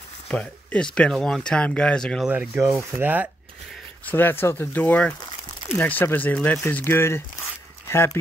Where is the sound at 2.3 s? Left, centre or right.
Centre.